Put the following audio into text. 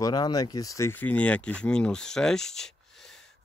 Poranek jest w tej chwili jakieś -6.